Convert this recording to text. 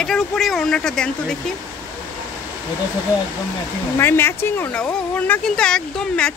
এটার উপরে ওড়নাটা দেন তো দেখি। এটার সাথে একদম ম্যাচিং, মানে ম্যাচিং ওড়না। ও ওড়না কিন্তু একদম।